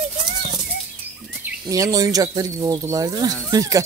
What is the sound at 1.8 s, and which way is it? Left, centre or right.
Speech, right.